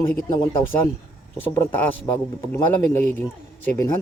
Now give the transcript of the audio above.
Mahigit na 1,000. So sobrang taas. Bago pag lumalamig nagiging 700.